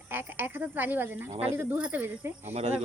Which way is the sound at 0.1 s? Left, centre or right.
Right.